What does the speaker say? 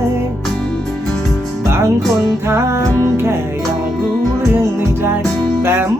บางคนถามแค่อยากรู้เรื่องในใจ แต่